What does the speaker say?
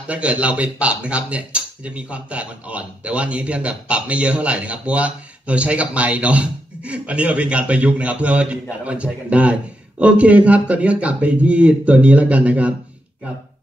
ถ้าเกิดเราไปปรับนะครับเนี่ยมันจะมีความแตกอ่อนๆแต่ว่านี้เพียงแบบปรับไม่เยอะเท่าไหร่นะครับเพราะว่าเราใช้กับไมค์เนาะ อันนี้เราเป็นการประยุกต์นะครับ เพื่อยืนยันว่ามันใช้กันได้ โอเคครับ ตอนนี้ก็กลับไปที่ตัวนี้แล้วกันนะครับ กับ